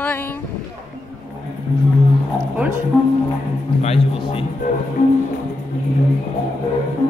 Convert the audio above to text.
Mãe. Onde? Atrás de você.